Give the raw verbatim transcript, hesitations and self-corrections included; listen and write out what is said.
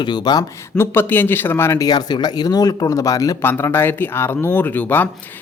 രൂപ. മുപ്പത്തിയഞ്ച് ശതമാനം D R C ഉള്ള ഇരുന്നൂറ് ലിറ്റർ കൊള്ളുന്ന ബാരലിന് പന്ത്രണ്ടായിരത്തി അറുന്നൂറ് രൂപ.